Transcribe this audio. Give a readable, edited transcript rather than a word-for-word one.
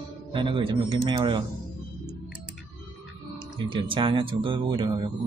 Đây, nó gửi cho mình cái mail đây rồi. Mình kiểm tra nhé, chúng tôi vui được.